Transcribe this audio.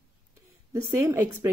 The same expression.